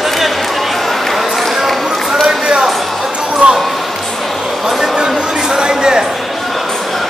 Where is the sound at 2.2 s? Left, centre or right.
Centre.